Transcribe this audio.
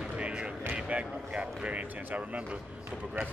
Being you're a laid back guy, very intense. I remember for progressive.